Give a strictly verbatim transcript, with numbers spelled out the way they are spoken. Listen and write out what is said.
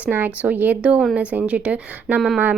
ஸ்நாக்ஸோ ஏதோ ஒன்று செஞ்சுட்டு நம்ம ம.